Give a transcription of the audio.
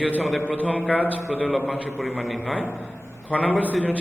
হচ্ছে আমাদের প্রথম কাজ, প্রদেয় লভ্যাংশের পরিমাণ নির্ণয়। খ নম্বর সৃজনশীল।